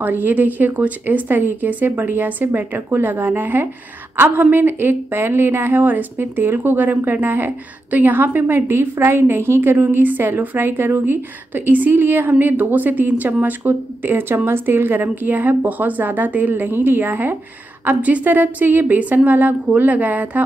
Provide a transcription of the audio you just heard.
और ये देखिए कुछ इस तरीके से बढ़िया से बैटर को लगाना है। अब हमें एक पैन लेना है और इसमें तेल को गरम करना है। तो यहाँ पे मैं डीप फ्राई नहीं करूँगी, शैलो फ्राई करूँगी। तो इसीलिए हमने 2 से 3 चम्मच तेल गरम किया है, बहुत ज़्यादा तेल नहीं लिया है। अब जिस तरफ से ये बेसन वाला घोल लगाया था।